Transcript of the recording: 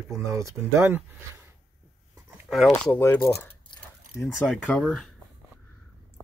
People know it's been done. I also label the inside cover.